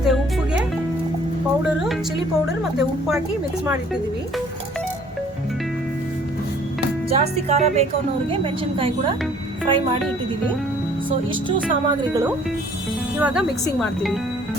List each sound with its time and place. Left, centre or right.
7.1 s speech: right
9.6 s speech: centre
11.4 s speech: centre
13.1 s speech: centre